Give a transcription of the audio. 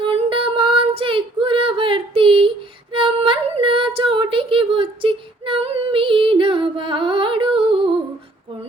తొండమాన్ చక్కురవర్తి రమ్మన్న చోటికి వచ్చి నమ్మినవాడు.